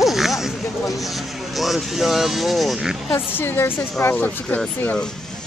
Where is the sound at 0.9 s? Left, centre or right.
Centre.